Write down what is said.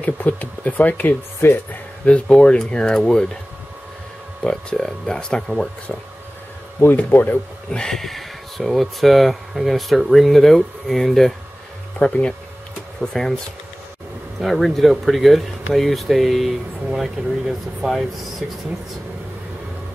If I could fit this board in here, I would, but that's not gonna work. So we'll leave the board out. So let's I'm gonna start reaming it out and prepping it for fans. I reamed it out pretty good. I used a, from what I could read, as a 5/16.